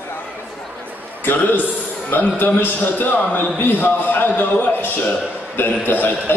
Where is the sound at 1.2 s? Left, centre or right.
Left.